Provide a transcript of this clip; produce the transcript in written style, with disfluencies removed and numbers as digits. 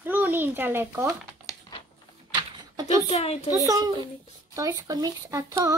Blue Ninja Lego. A tu, tu Tutaj to jest są komiks. To jest komiks, a to.